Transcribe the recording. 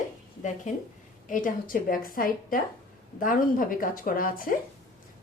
দেখেন, এটা হচ্ছে ব্যাক সাইডটা, দারুণভাবে কাজ করা আছে।